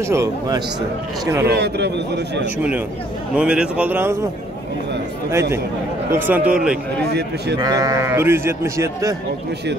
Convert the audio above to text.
Shu, mana shusi. Kichkinaroq. 3 million. Nomeringizni qoldiramizmi? Ayting. 94lik 177 177 67.